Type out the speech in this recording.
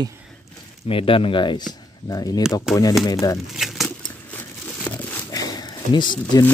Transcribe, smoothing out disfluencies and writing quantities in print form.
Medan guys. Nah, ini tokonya di Medan. Ini jenis.